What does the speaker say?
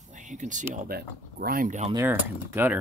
You can see all that grime down there in the gutter.